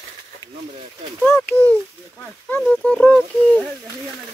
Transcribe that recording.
El nombre de aquel. Rocky. ¿Dónde está Rocky?